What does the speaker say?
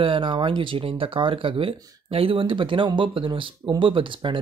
நான் வாங்கி வச்சுக்கிட்டேன் இந்த காருக்காகவே. இது வந்து பார்த்திங்கன்னா 9 11 9 10 ஸ்பேனர்.